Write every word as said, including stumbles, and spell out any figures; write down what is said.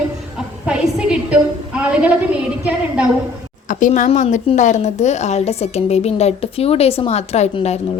പൈസ കിട്ടും, ആളുകളത് മേടിക്കാനുണ്ടാവും. അപ്പോൾ ഈ മാം വന്നിട്ടുണ്ടായിരുന്നത് ആളുടെ സെക്കൻഡ് ബേബി ഉണ്ടായിട്ട് ഫ്യൂ ഡേയ്സ് മാത്രമായിട്ടുണ്ടായിരുന്നുള്ളൂ.